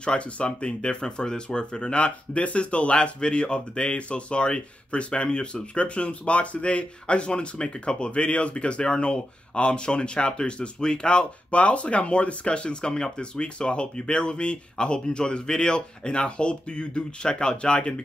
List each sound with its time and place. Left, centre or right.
0.0 s speech: left
11.5 s speech: left